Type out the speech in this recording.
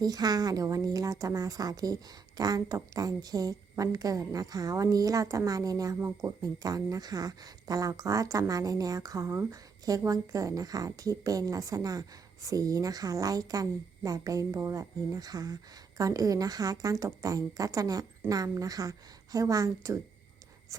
ดีค่ะ เดี๋ยววันนี้เราจะมาสาธิตการตกแต่งเค้กวันเกิดนะคะ วันนี้เราจะมาในแนวมงกุฎเหมือนกันนะคะ แต่เราก็จะมาในแนวของเค้กวันเกิดนะคะ ที่เป็นลักษณะสีนะคะ ไล่กันแบบเรนโบว์แบบนี้นะคะ ก่อนอื่นนะคะ การตกแต่งก็จะแนะนำนะคะ ให้วางจุด